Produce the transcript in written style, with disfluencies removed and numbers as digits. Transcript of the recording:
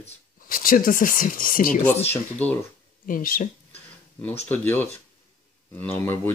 Что-то совсем не серьезно. Ну, 20 с чем-то долларов. Меньше. Ну, что делать? Но мы будем.